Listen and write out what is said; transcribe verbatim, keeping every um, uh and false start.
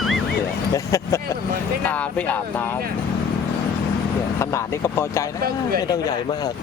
เนี่ย ตาลไปอาบน้ำ เนี่ยขนาดนี้ก็พอใจแล้วไม่ต้องใหญ่มาก